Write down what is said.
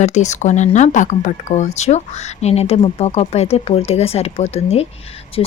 తీసుకొనన్నా పాకం పట్టుకోవచ్చు. నేనైతే ముప్పావు కప్పు అయితే పూర్తిగా సరిపోతుంది.